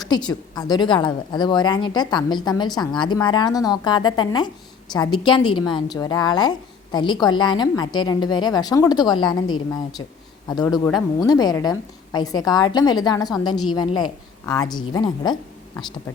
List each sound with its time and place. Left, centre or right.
0.0 s a woman's voice: centre
10.5 s a woman's voice: centre